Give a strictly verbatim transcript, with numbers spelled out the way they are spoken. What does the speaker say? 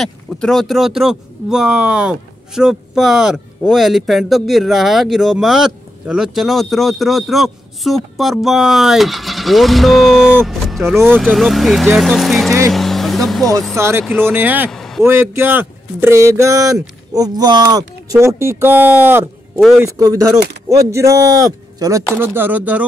उतरो उतरो उतरो। वाह सुपर। ओ एलिफेंट तो गिर रहा है, गिरो मत। चलो चलो उतरो उतरो उतरो। Super bike. ओ नो, चलो चलो पीछे तो पीछे। अभी तो बहुत सारे खिलौने हैं। ओ एक क्या ड्रैगन। ओ वाह छोटी कार। ओ इसको भी धरो। ओ जिराफ। चलो चलो धरो धरो।